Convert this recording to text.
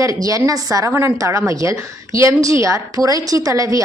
NS Saravanan தலைமையில் எம்ஜிஆர், புரட்சி தலைவி.